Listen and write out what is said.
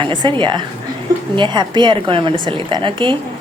சரியா? இங்கே ஹாப்பியாக இருக்கணும்னு சொல்லித்தான். ஓகே.